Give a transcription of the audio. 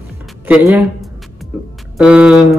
Kayaknya.